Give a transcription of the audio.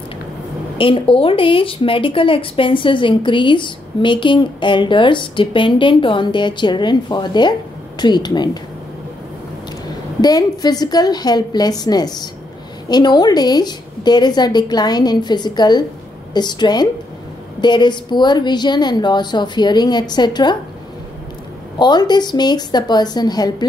In old age, medical expenses increase, making elders dependent on their children for their treatment. Then physical helplessness. In old age, there is a decline in physical strength. There is poor vision and loss of hearing, etc. All this makes the person helpless.